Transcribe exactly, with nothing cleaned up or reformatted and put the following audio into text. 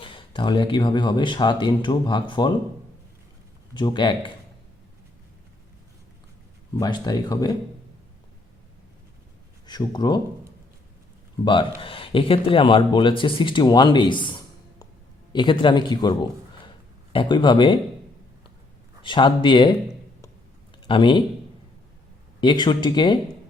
তাহলে একইভাবে হবে সাত ইন্টু ভাগফল যোগ এক। বাইশ তারিখ হবে শুক্রবার। এক্ষেত্রে আমার বলেছে sixty one days. এক্ষেত্রে আমি কি করব? একইভাবে সাত দিয়ে আমি একষট্টিকে।